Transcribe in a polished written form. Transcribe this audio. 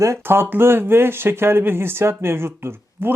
Tatlı ve şekerli bir hissiyat mevcuttur.